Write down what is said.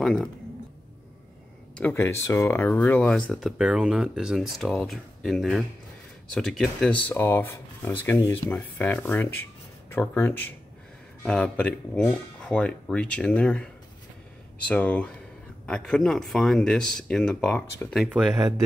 Find that. Okay, so I realized that the barrel nut is installed in there. So to get this off, I was going to use my fat wrench, torque wrench, but it won't quite reach in there. So I could not find this in the box, but thankfully I had